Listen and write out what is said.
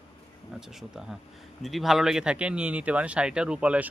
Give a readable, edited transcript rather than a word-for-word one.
আচ্ছা সুতা, হ্যাঁ, যদি ভালো লেগে থাকে নিয়ে নিতে পারেন শাড়িটা রূপালয়।